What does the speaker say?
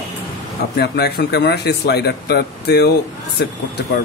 আপনি আপনার action camera সেই স্লাইডারটাতেও সেট করতে পারবেন।